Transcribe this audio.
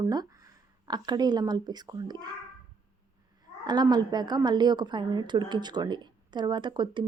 అక్కడే ఇలా మలిపేసుకోండి. అలా మలిపాక మళ్ళీ ఒక 5 మినిట్స్ ఉడికించుకోండి. తర్వాత కొత్తిమీర.